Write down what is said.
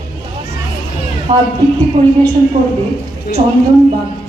আবৃত্তি পরিবেশন করবে চন্দন বাগ।